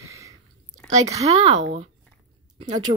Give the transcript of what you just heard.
Like, how? Not sure.